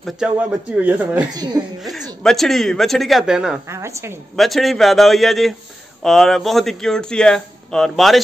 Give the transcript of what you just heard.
बच्चा हुआ, बच्ची हुई है समझ, बछड़ी, बछड़ी कहते हैं ना, बछड़ी पैदा हुई है जी और बहुत ही क्यूट सी है। और बारिश।